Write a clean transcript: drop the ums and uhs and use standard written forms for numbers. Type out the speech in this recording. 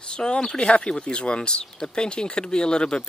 So I'm pretty happy with these ones. The painting could be a little bit